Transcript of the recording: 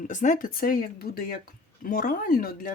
Знаєте, це як буде як морально для.